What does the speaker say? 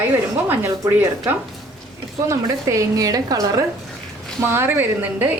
ആയി വരുമ്പോൾ മഞ്ഞൾപ്പൊടി ചേർക്കാം. ഇപ്പോൾ നമ്മുടെ തേങ്ങയുടെ കളറ് മാറി വരുന്നുണ്ട്.